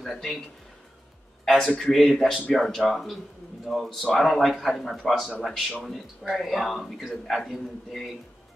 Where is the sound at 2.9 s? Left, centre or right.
Centre.